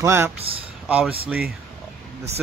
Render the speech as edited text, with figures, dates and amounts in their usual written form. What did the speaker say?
Clamps, obviously, the